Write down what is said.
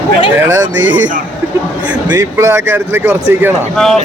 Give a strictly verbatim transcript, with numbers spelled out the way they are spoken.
എടാ, നീ നീ ഇപ്പഴും ആ കാര്യത്തിലേക്ക് ഉറച്ചിരിക്കണോ?